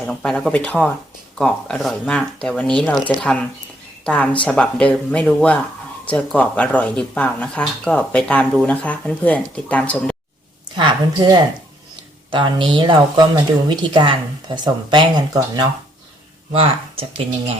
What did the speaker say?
ลงไปแล้วก็ไปทอดกรอบอร่อยมาก แต่วันนี้เราจะทำ ตามฉบับเดิมไม่รู้ว่าจะกรอบอร่อยหรือเปล่านะคะ ก็ไปตามดูนะคะเพื่อนๆติดตามชม ค่ะเพื่อนๆ ตอนนี้เราก็มาดูวิธีการผสมแป้งกันก่อนเนาะ ว่าจะเป็นยังไง